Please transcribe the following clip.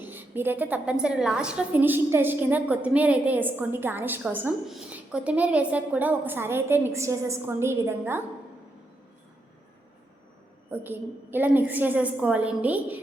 మీరైతే తప్పనిసరిగా లాస్ట్లో ఫినిషింగ్ టచ్ కింద కొత్తిమీర అయితే వేసుకోండి గార్నిష్ కోసం. కొత్తిమీర వేసాక కూడా ఒకసారి అయితే మిక్స్ చేసేసుకోండి ఈ విధంగా. ఓకే, ఇలా మిక్స్ చేసేసుకోవాలండి.